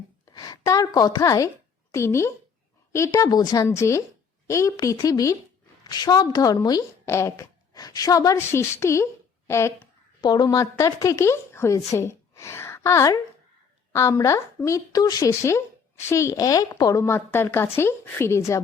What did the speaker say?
তার কথায় তিনি এটা বোঝান যে এই পৃথিবীর সব ধর্মই এক, সবার সৃষ্টি এক পরমাত্মার থেকেই হয়েছে, আর আমরা মৃত্যুর শেষে সেই এক পরমাত্মার কাছেই ফিরে যাব।